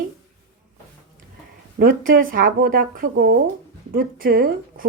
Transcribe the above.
루트 4보다 크고 루트